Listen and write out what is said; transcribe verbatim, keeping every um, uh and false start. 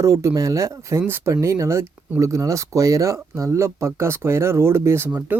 Road மேலே fence பண்ணி நல்லா உங்களுக்கு நல்லா ஸ்கொயராக, நல்லா பக்கா ஸ்கொயராக ரோடு பேஸ் மட்டும்.